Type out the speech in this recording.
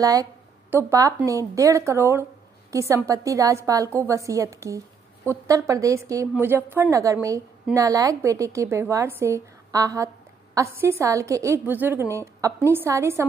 लायक तो बाप ने 1.5 करोड़ की संपत्ति राजपाल को वसीयत की। उत्तर प्रदेश के मुजफ्फरनगर में नालायक बेटे के व्यवहार से आहत 80 साल के एक बुजुर्ग ने अपनी सारी।